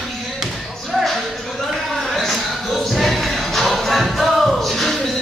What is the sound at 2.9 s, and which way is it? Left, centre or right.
Music, centre.